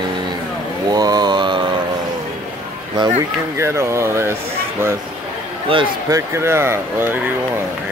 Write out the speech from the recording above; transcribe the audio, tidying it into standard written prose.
Whoa. Now we can get all this. Let's pick it out. What do you want?